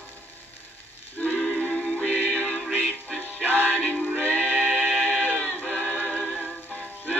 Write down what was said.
Soon we'll reach the shining river.